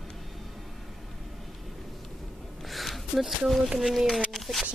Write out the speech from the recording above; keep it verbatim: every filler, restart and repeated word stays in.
Let's go look in the mirror and fix